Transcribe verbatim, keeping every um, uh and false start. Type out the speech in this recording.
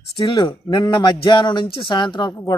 Still నిన్న మధ్యాహ్నం నుంచి సాయంత్రం వరకు.